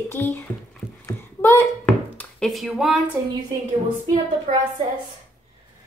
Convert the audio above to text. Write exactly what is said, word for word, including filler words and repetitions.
But if you want and you think it will speed up the process,